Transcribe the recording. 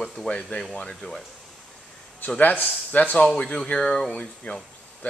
It the way they want to do it. So that's all we do here. We, you know,